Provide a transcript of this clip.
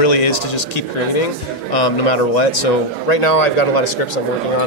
Really is to just keep creating, no matter what. So right now I've got a lot of scripts I'm working on.